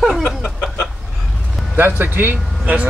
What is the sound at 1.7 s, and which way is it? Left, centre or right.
Speech, right.